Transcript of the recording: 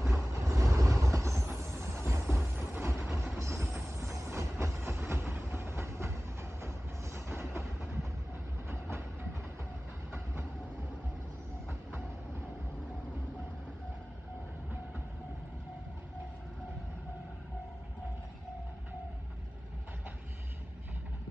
(no speech)